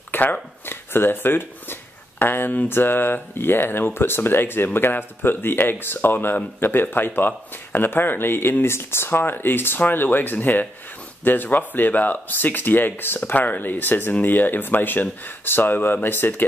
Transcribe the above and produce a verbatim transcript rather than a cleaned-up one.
carrot for their food. And uh, yeah, and then we'll put some of the eggs in. We're gonna have to put the eggs on um, a bit of paper. And apparently in this ti-, these tiny little eggs in here, there's roughly about sixty eggs, apparently, it says in the uh, information. So um, they said get